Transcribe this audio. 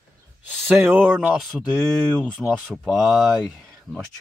Senhor nosso Deus, nosso Pai, nós te